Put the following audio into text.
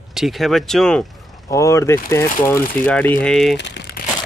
ठीक है बच्चों, और देखते हैं कौन सी गाड़ी है।